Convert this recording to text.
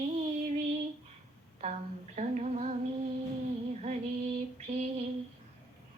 দেবী তাং প্রণমামি হরিপ্রিয়ে।